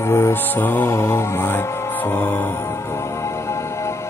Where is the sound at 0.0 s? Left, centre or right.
Left.